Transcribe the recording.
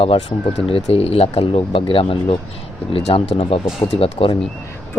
বাবার সম্পত্তি নিয়ে এলাকার লোক বা গ্রামের লোক এগুলি জানতো না বা প্রতিবাদ করেনি?